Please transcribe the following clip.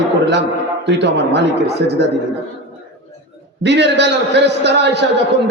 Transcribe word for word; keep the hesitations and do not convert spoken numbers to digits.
করলাম, তুই তো আমার মালিকের সেজদা দিলি না। দিনের বেলার ফেরেশতারা আইসা যখন।